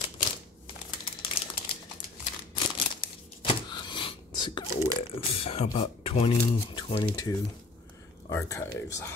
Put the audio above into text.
Let's go with about 2022 archives.